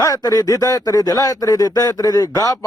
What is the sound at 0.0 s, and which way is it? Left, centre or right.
Speech, left.